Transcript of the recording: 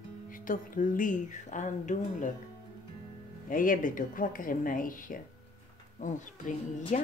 Is toch lief, aandoenlijk. Ja, jij bent ook wakker, een meisje. Ontspring. Ja.